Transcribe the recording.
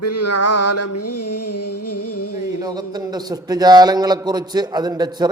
ആലമീൻ. ഈ ലോകത്തിന്റെ സൃഷ്ടിജാലങ്ങളെക്കുറിച്ച് അതിന്റെ ചെറിയ